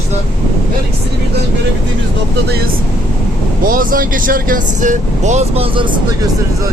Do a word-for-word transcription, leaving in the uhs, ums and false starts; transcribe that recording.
Her ikisini birden görebildiğimiz noktadayız. Boğaz'dan geçerken size Boğaz manzarasını da göstereceğiz.